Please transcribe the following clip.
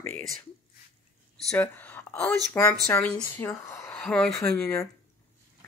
So, all swamp zombies, you know.